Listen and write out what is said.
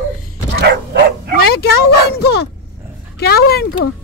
मैं क्या हुआ इनको, क्या हुआ इनको?